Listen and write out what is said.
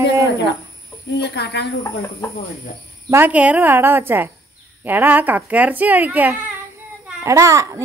ബാ കേറി വാടാ വച്ചേ. എടാ കക്കയിറച്ചി കഴിക്ക. എടാ.